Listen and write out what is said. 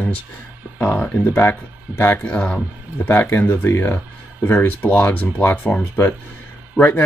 In the back end of the various blogs and platforms. But right now,